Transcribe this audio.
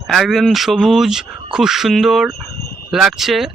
একদম সবুজ, খুব সুন্দর লাগছে।